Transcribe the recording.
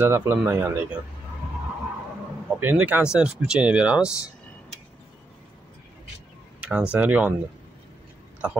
Bizada qilinmagan lekin. Hop, endi konditsioner включение beramiz. Konditsioner yondi.